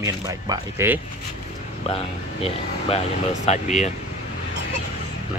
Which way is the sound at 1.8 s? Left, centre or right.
Centre.